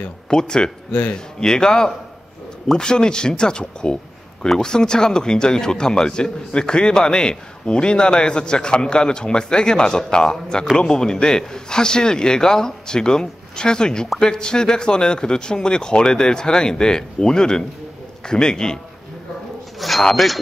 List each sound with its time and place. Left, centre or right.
0.3 s speech: centre
19.8 s speech: centre